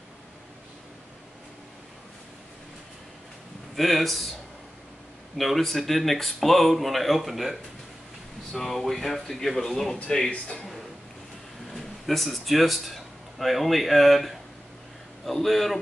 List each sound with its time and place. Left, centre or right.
3.7 s speech: centre
5.4 s speech: centre
8.5 s speech: centre
9.9 s speech: centre
10.5 s a sound: centre
11.7 s speech: centre